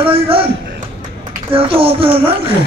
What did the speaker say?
ही वे, ये तो आपरे रंग।